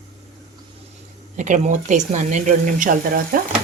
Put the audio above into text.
ఇక్కడ మూత తీస్తున్నాను నేను 2 నిమిషాల తర్వాత.